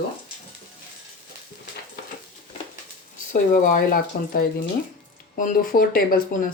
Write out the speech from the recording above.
So ಇವಾಗ oil ಹಾಕ್ಕೊತಾ ಇದ್ದೀನಿ, ಒಂದು 4 ಟೇಬಲ್ ಸ್ಪೂನ್.